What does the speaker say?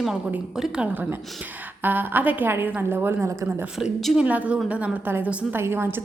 മുളക് പൊടിയും ഒരു കളറിന് അതൊക്കെ ആഡ് ചെയ്ത് നല്ലപോലെ നിലക്കുന്നുണ്ട്. ഫ്രിഡ്ജും ഇല്ലാത്തത് കൊണ്ട് നമ്മൾ തലേദിവസം തൈര് വാങ്ങിച്ച്.